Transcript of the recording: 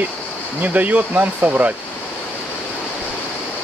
Не дает нам соврать.